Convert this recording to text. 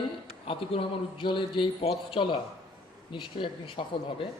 আতিকুর রহমান উজ্জ্বলের যেই পথ চলা নিশ্চয়ই একদিন সফল হবে।